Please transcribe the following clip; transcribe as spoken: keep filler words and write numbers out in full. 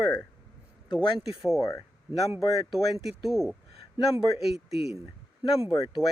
twenty-four, number twenty-two, number eighteen, number twenty.